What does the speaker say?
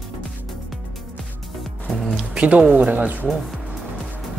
비도 오고 그래가지고.